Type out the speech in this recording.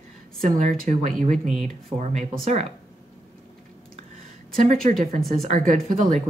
similar to what you would need for maple syrup. Temperature differences are good for the liquid.